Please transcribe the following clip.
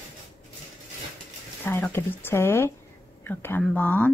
자, 이렇게 밑에 이렇게 한번.